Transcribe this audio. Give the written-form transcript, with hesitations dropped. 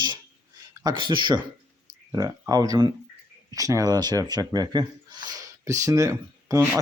Aküsü şu. Böyle avucumun içine kadar şey yapacak bir akü. Biz şimdi bunun